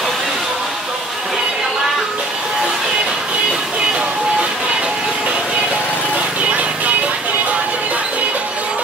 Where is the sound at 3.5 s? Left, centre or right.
Right.